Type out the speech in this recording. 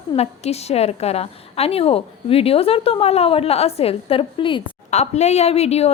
नक्कीच शेअर करा. आणि हो, व्हिडिओ जर तुम्हाला आवडला असेल तर प्लीज आपल्या या व्हिडिओ.